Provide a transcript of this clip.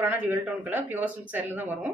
Dual tone colour, pure silk சாரியில் தான் வரும்.